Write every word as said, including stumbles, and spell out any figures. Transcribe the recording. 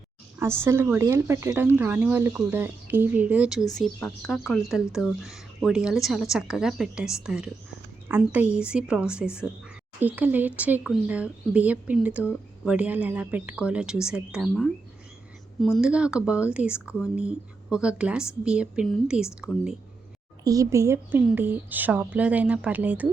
అస్సలు వడియాలు పెట్టడం రాని వాళ్ళు కూడా ఈ వీడియో చూసి పక్కా కొలతలతో వడియాలు చాలా చక్కగా పెట్టేస్తారు. అంత ఈజీ ప్రాసెస్. ఇక లేట్ చేయకుండా బియ్యపిండితో వడియాలు ఎలా పెట్టుకోవాలో చూసేద్దామా? ముందుగా ఒక బౌల్ తీసుకొని ఒక గ్లాస్ బియ్యపిండిని తీసుకోండి. ఈ బియ్యపిండి షాప్లోదైనా పర్లేదు.